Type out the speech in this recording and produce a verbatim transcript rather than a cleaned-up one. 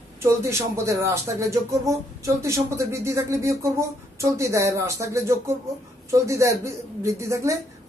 চলতি সম্পদের হ্রাস থাকলে যোগ করব, চলতি সম্পদের বৃদ্ধি থাকলে বিয়োগ করব, চলতি দায়ের হ্রাস থাকলে যোগ করব, চলতি দায়ের বৃদ্ধি থাকলে।